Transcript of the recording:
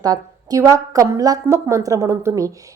किंवा कमलात्मक मंत्र म्हणून तुम्ही.